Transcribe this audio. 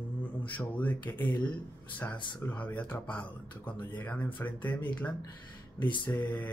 Un show de que él, Sass, los había atrapado. Entonces cuando llegan enfrente de Miklan, dice,